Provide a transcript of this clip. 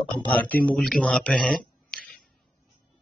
भारतीय मूल के वहाँ पे हैं।